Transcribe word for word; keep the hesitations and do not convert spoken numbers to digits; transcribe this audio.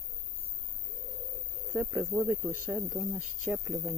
Це призводить лише до нащеплювання.